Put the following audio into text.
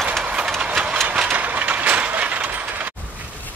(no speech)